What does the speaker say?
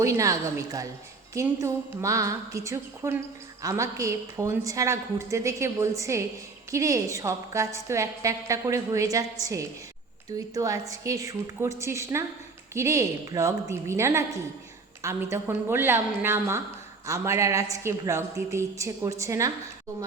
না আগামীকাল। কিন্তু মা কিছুক্ষণ আমাকে ফোন ছাড়া ঘুরতে দেখে বলছে, কিরে সব কাজ তো একটা একটা করে হয়ে যাচ্ছে, তুই তো আজকে শ্যুট করছিস না, কিরে ভ্লগ দিবি না নাকি? আমি তখন বললাম, না মা, আমার আর আজকে ভ্লগ দিতে ইচ্ছে করছে না। তোমার।